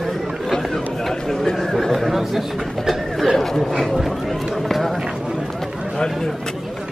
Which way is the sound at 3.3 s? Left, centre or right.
Centre.